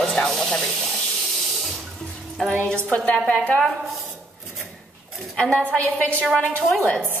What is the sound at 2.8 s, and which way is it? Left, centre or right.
Speech, left.